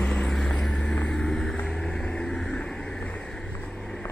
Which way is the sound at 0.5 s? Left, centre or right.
Centre.